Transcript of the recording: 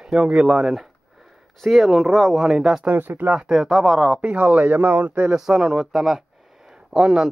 Jonkinlainen sielun rauha, niin tästä nyt sitten lähtee tavaraa pihalle. Ja mä oon teille sanonut, että mä annan.